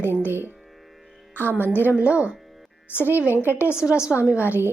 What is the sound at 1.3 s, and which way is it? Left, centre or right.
Speech, left.